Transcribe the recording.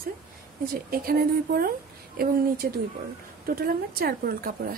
এই যে এখানে 2 পরল এবং নিচে 2 পরল, টোটাল আমার 4 পরল কাপড়।